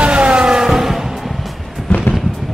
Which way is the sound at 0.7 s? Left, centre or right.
Centre.